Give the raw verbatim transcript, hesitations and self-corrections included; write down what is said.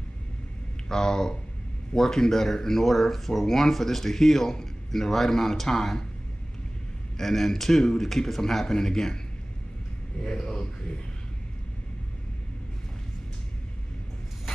uh, working better in order for one, for this to heal in the right amount of time, and then two, to keep it from happening again. Yeah, okay.